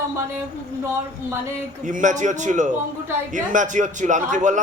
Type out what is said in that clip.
মানে মানে ইম্যাচিওর ছিল। পঙ্গু টাইপের। ইম্যাচিওর ছিল। আমি কি বললাম?